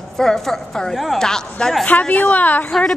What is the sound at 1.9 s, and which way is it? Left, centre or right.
Speech, left.